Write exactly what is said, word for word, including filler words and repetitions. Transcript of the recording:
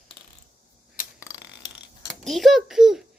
네가 그.